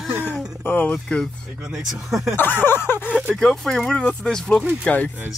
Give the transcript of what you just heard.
Oh, wat kut. Ik wil niks horen. Ik hoop voor je moeder dat ze deze vlog niet kijkt. Nee,